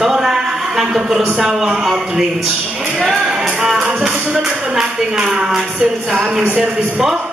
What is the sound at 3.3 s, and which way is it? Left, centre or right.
Music, centre.